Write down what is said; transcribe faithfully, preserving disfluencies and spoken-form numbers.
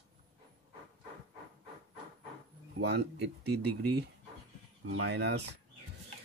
one eighty degree minus.